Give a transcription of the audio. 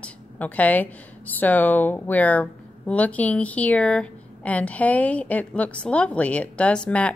Okay, so we're looking here, and hey, it looks lovely. It does match.